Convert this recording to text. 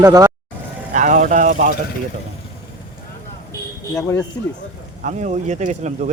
দাদা। 11টা 12টার দিকে তখন। তুই একবার এসেছিলিস? আমি ওই ইয়েতে গেছিলাম।